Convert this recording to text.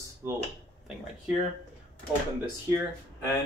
Little thing right here. Open this here, and